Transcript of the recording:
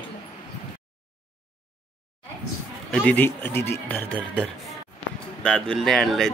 दीदी दीदी, धर धर धर. दादूलने आणलंय.